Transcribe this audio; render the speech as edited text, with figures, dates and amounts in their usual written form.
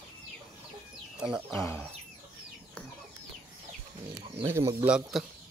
Ana ah. May kay mag-vlog ta.